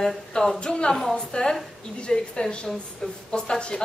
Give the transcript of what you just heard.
To Joomla Monster i DJ Extensions w postaci